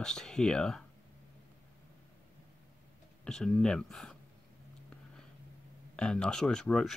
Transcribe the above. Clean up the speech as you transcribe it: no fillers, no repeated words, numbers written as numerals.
Just here is a nymph, and I saw this roach.